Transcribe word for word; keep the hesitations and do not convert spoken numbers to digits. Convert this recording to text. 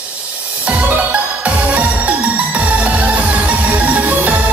(no speech)